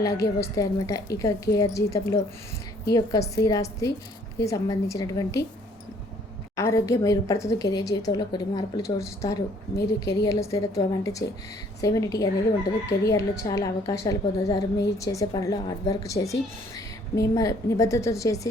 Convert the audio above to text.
అలాగే వస్తాయి అన్నమాట. ఇక కెరియర్ జీవితంలో ఈ యొక్క స్థిరాస్తికి సంబంధించినటువంటి ఆరోగ్యం మెరుగుపడుతుంది. కెరియర్ జీవితంలో కొన్ని మార్పులు చూస్తారు. మీరు కెరియర్లో స్థిరత్వం అంటే సెవెనిటీ అనేది ఉంటుంది. కెరియర్లో చాలా అవకాశాలు పొందుతారు. మీరు చేసే పనిలో హార్డ్ వర్క్ చేసి మీ నిబద్ధత చేసి.